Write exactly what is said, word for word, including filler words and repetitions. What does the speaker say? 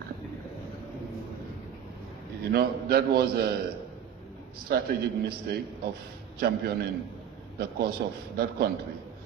You know, that was a strategic mistake of championing the cause of that country.